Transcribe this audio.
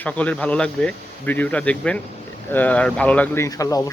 সকলের ভালো লাগবে, ভিডিওটা দেখবেন। আর ভালো লাগলে ইনশাল্লাহ।